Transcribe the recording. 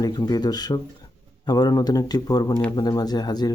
আলাইকুম প্রিয় দর্শক, আবারও নতুন একটি পর্ব নিয়ে আপনাদের মাঝে হাজির।